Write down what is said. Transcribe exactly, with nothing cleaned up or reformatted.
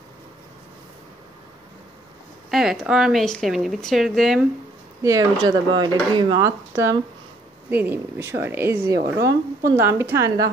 Evet, örme işlemini bitirdim. Diğer uca da böyle düğümü attım. Dediğim gibi şöyle eziyorum. Bundan bir tane daha.